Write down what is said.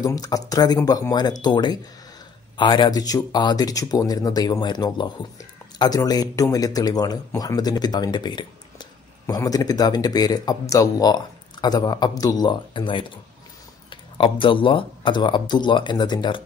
അത്രയധികം ബഹുമാനത്തോടെ ആരാധിച്ചു ആദരിച്ചു പോന്നിരുന്ന ദൈവമായിരുന്നു അള്ളാഹു. അതിനുള്ള ഏറ്റവും വലിയ തെളിവാണ് മുഹമ്മദിന്റെ പിതാവിന്റെ പേര്. മുഹമ്മദിന്റെ പിതാവിന്റെ പേര് അബ്ദല്ലാ അഥവാ അബ്ദുള്ള എന്നായിരുന്നു. അബ്ദല്ല അഥവാ അബ്ദുള്ള എന്നതിന്റെ